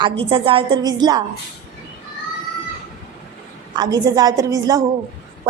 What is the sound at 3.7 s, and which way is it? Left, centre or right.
A woman's voice, centre.